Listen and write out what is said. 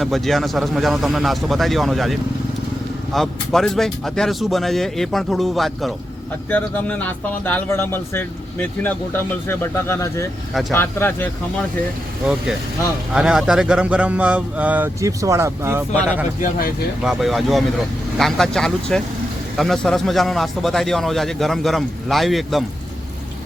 ભજીયાનો સરસ મજાનો તમને નાસ્તો બતાવી દેવાનો છે આજે. પરેશભાઈ, અત્યારે શું બને છે એ પણ થોડું વાત કરો. અત્યારે તમને નાસ્તામાં દાલ વડા મળશે, મેથીના ગોટા મળશે, બટાકાના છે, પાત્રા છે, ખમણ છે. હા. અને અત્યારે ગરમ ગરમ ચિપ્સ વાળા બટાકાના ચિપ્સવાળા ભજીયા થાય છે. વાહ ભાઈ વાહ! જુઓ મિત્રો, કામકાજ ચાલુ જ છે. તમને સરસ મજાનો નાસ્તો બતાવી દેવાનો છે આજે, ગરમ ગરમ લાઈવ એકદમ.